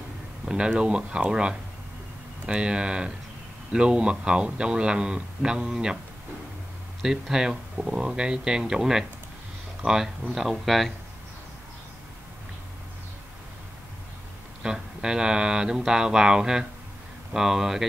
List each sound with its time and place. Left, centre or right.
0.5 s speech: centre
7.0 s speech: centre
14.6 s speech: centre